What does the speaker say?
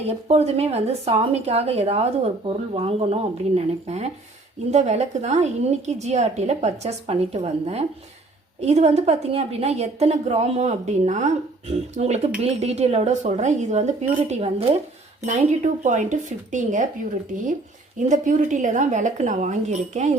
எப்பொழுதுமே வந்து சாமிக்காக ஏதாவது ஒரு பொருள் வாங்கணும் அப்படின்னு நினைப்பேன். இந்த விளக்கு தான் இன்றைக்கி ஜிஆர்டியில் பர்ச்சேஸ் பண்ணிட்டு வந்தேன். இது வந்து பார்த்திங்க அப்படின்னா எத்தனை கிராமு அப்படின்னா உங்களுக்கு பில் டீட்டெயிலோட சொல்கிறேன். இது வந்து பியூரிட்டி வந்து 92.50ங்க பியூரிட்டி. இந்த பியூரிட்டியில் தான் விளக்கு நான் வாங்கியிருக்கேன்.